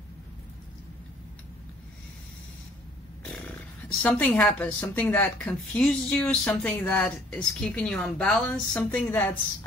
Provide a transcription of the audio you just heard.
Something happened, something that confused you, something that is keeping you unbalanced, something that's